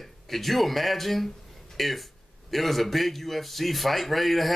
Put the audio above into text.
Could you imagine if there was a big UFC fight ready to happen?